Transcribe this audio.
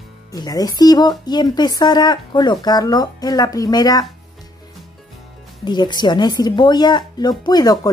el adhesivo y empezar a colocarlo en la primera dirección, es decir, lo puedo